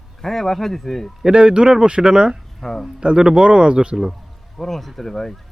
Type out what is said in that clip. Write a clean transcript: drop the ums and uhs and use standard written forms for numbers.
হ্যাঁ, বাসায় দিছে। এটা ওই দূরের বড়শিটা না? হ্যাঁ। তাহলে তো এটা বড় মাছ ধরছিল। বড় মাছ তো রে ভাই।